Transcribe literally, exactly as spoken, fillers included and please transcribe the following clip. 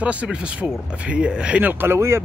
ترسب الفسفور في حين القلويه.